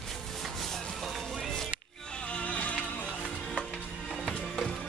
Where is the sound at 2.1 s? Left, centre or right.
Left.